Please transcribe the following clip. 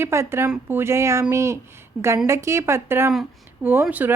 పత్రం పూజయామి. గండకీ పత్రం. ఓం.